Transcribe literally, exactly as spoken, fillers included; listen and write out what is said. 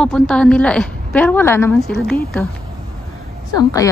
Pupuntahan nila eh. Pero wala naman sila dito. Saan kaya?